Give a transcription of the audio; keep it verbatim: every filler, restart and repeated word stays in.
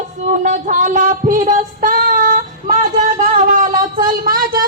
सून झाला फिरस्ता, माझ्या गावाला चल माझ्या.